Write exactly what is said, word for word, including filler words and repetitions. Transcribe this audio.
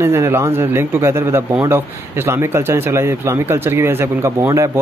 And Iran linked together with the bond of Islamic culture and Islamic culture की वजह से उनका bond है।